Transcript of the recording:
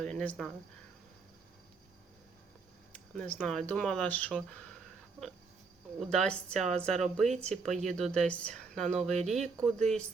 Не знаю. Не знаю. Думала, що удасться заробити, поїду десь на Новий рік кудись.